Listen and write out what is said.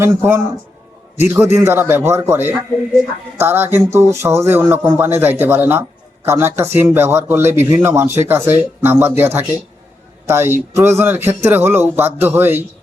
Phone দীর্ঘদিন যারা ব্যবহার করে তারা কিন্তু সহজে অন্য কোম্পানি যাইতে পারে না, কারণ একটা সিম ব্যবহার করলে বিভিন্ন মানুষের কাছে নাম্বার দেওয়া থাকে। তাই প্রয়োজনের ক্ষেত্রে হলেও বাধ্য হয়েই।